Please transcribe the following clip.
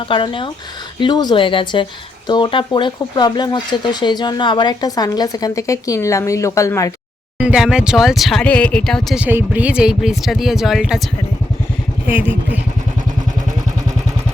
কারণেও লুজ হয়ে গেছে, তো ওটা পরে খুব প্রবলেম হচ্ছে। তো সেই জন্য আবার একটা সানগ্লাস এখান থেকে কিনলাম এই লোকাল মার্কেট। ড্যামের জল ছাড়ে, এটা হচ্ছে সেই ব্রিজ, এই ব্রিজটা দিয়ে জলটা ছাড়ে এই দিক দিয়ে।